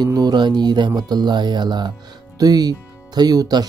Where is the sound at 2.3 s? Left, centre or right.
Right.